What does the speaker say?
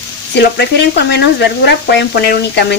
Si lo prefieren con menos verdura, pueden poner únicamente